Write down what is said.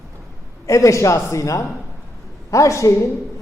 Ev eşyasıyla her şeyin.